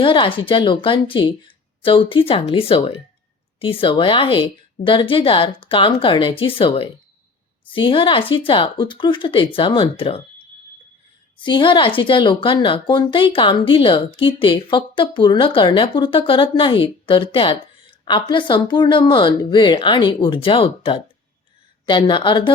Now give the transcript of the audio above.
राशीच्या लोकांची चौथी चांगली सवय, ती सवय आहे दर्जेदार काम करण्याची सवय. सिंह राशीचा उत्कृष्टतेचा मंत्र. सिंह राशीच्या लोकांना कोणतंही काम दिलं की ते फक्त पूर्ण करण्यापुरतं करत नाहीत, तर त्यात आपलं संपूर्ण मन, वेळ आणि ऊर्जा ओततात. त्यांना अर्ध